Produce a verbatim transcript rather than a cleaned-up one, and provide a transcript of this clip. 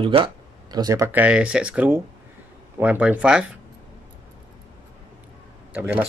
Juga kalau saya pakai set screw satu perpuluhan lima, tak boleh masuk.